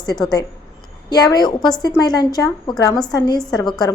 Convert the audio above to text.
होते. यावेळी उपस्थित महिलांच्या व ग्रामस्थांनी सर्व कर्म.